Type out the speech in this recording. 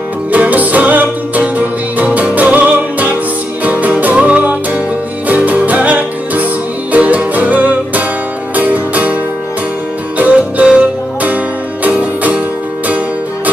Give me something to believe in, no, not deceiving. Oh, I could believe it, I could see it. Oh, oh, oh.